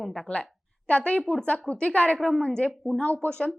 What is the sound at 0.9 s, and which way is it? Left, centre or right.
A woman's voice, left.